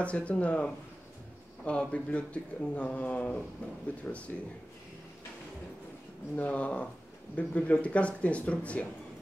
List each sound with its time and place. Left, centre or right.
0.0 s speech: centre
6.3 s speech: left